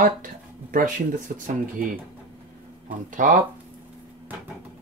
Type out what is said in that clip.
Brushing this with some ghee on top.